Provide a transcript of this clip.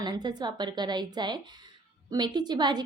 पानांचाच वापर करायचा आहे. मेथीची भाजी.